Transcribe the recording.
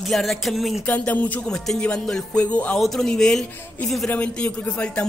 Y la verdad es que a mí me encanta mucho cómo están llevando el juego a otro nivel y sinceramente yo creo que falta